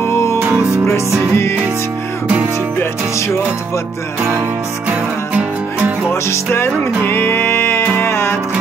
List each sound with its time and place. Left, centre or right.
0.0 s music: left
6.2 s music: left